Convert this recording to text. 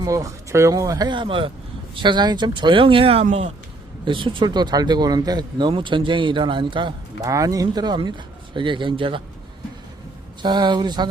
뭐 조용해야 뭐 세상이 좀 조용해야 뭐 수출도 잘 되고 그러는데 너무 전쟁이 일어나니까 많이 힘들어합니다. 세계 경제가. 자, 우리 사장.